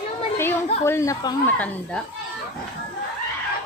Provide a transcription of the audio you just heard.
Ito yung pool na pang matanda.